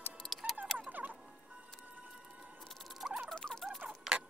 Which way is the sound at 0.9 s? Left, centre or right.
Right.